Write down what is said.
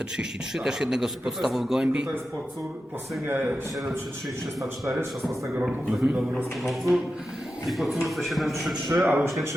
33, też jednego z podstawowych gołębi. To jest po synie 733 i 304 z 16 roku, taki dobry rozpłodowców. I po córce 733, ale już nie.